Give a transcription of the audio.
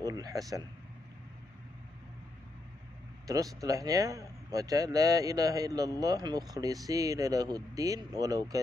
Hasan. Terus setelahnya baca la ilaha illallah mukhlishina lahuddin walau.